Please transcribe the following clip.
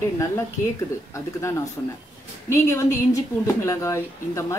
நல்லா கேட்குது, அதுக்கு தான் நான் சொன்னேன். நீங்கள் வந்து இஞ்சி பூண்டு மிளகாய் இந்த மாதிரி.